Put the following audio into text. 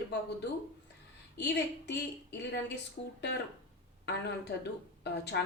ಇರಬಹುದು. ಈ ವ್ಯಕ್ತಿ ಇಲ್ಲಿ ನನಗೆ ಸ್ಕೂಟರ್ ಅನ್ನುವಂಥದ್ದು.